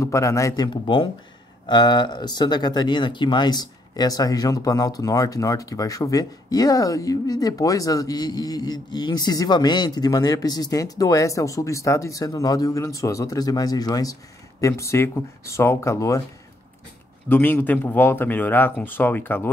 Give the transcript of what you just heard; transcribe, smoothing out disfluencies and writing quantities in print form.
Do Paraná é tempo bom. Santa Catarina aqui mais essa região do Planalto Norte, Norte que vai chover, e depois, incisivamente, de maneira persistente, do oeste ao sul do estado e centro-norte do Rio Grande do Sul. As outras demais regiões, tempo seco, sol, calor. Domingo o tempo volta a melhorar com sol e calor.